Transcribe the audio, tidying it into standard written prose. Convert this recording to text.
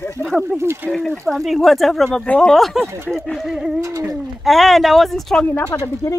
Pumping water from a borehole. And I wasn't strong enough at the beginning.